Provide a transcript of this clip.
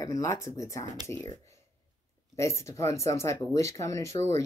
Having lots of good times here. Based upon some type of wish coming true, or